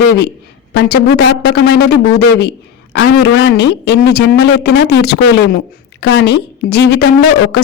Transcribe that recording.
దేవి పంచభూతాత్మకమైనది భూదేవి. ఆమె రుణాన్ని ఎన్ని జన్మలెత్తినా తీర్చుకోలేము. కానీ జీవితంలో.